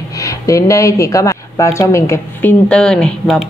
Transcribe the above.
Đến đây thì các bạn vào cho mình cái filter này, vào.